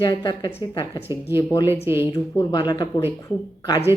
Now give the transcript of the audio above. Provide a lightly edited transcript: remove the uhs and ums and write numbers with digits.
যায় তার কাছে গিয়ে বলে যে এই রূপোর বালাটা পরে খুব কাজে।